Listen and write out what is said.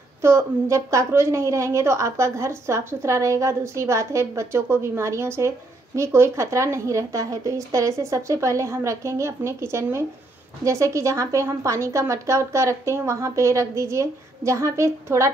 तो जब कॉकरोच नहीं रहेंगे तो आपका घर साफ़ सुथरा रहेगा। दूसरी बात है, बच्चों को बीमारियों से भी कोई ख़तरा नहीं रहता है। तो इस तरह से सबसे पहले हम रखेंगे अपने किचन में, जैसे कि जहाँ पे हम पानी का मटका वटका रखते हैं वहाँ पे रख दीजिए। जहाँ पे थोड़ा।